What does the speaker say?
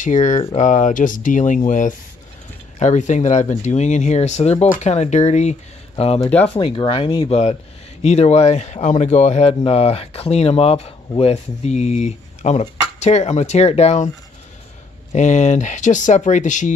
Here, just dealing with everything that I've been doing in here. So they're both kind of dirty. They're definitely grimy, but either way, I'm gonna go ahead and clean them up with the, I'm gonna tear it down and just separate the sheaves.